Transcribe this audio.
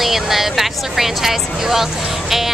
In the Bachelor franchise, if you will.